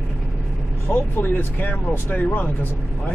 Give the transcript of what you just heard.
Hopefully this camera will stay running, because I